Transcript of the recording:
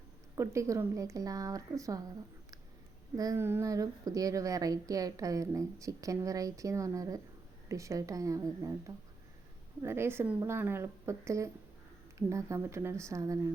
കുട്ടിക്കുറുമ്പിലേക്ക് എല്ലാവർക്കും സ്വാഗതം. ഇത് ഇന്നൊരു പുതിയൊരു വെറൈറ്റി ആയിട്ടാണ് വരുന്നത്. ചിക്കൻ വെറൈറ്റി എന്ന് പറഞ്ഞൊരു ഡിഷായിട്ടാണ് ഞാൻ വരുന്നത് കേട്ടോ. വളരെ സിമ്പിളാണ്, എളുപ്പത്തിൽ ഉണ്ടാക്കാൻ പറ്റുന്നൊരു സാധനമാണ്.